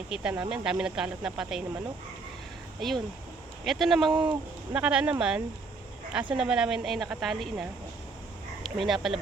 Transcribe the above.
Kita namin, ang dami nagkalat na patay na manok. Ayun. Ito namang nakaraan naman, aso naman namin ay nakatali na. May napalabas.